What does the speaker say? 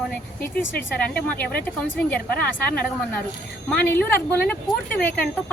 Nitish Reddy sir అంటే మాకు ఎవరైతే కౌన్సిలింగ్ జరిపారో ఆ సార్ని అడగమన్నారు. మా నెల్లూరు అర్బన్లోనే పూర్తి వేకెంట్తో.